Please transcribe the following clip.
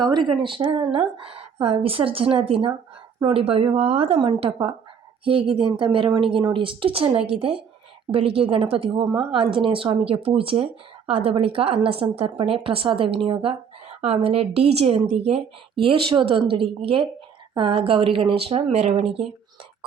ಗೌರಿ ಗಣೇಶನ ವಿಸರ್ಜನಾ ದಿನ ನೋಡಿ, ಭವ್ಯವಾದ ಮಂಟಪ ಹೇಗಿದೆ ಅಂತ ಮೆರವಣಿಗೆ ನೋಡಿ ಎಷ್ಟು ಚೆನ್ನಾಗಿದೆ. ಬೆಳಿಗ್ಗೆ ಗಣಪತಿ ಹೋಮ, ಆಂಜನೇಯ ಸ್ವಾಮಿಗೆ ಪೂಜೆ ಆದ ಬಳಿಕ ಅನ್ನ ಸಂತರ್ಪಣೆ, ಪ್ರಸಾದ ವಿನಿಯೋಗ, ಆಮೇಲೆ ಡಿಜೆಯೊಂದಿಗೆ ಏರ್ ಶೋದೊಂದಿಗೆ ಗೌರಿ ಗಣೇಶನ ಮೆರವಣಿಗೆ.